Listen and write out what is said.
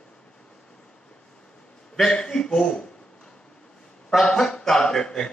व्यक्ति को पृथक कर देते हैं।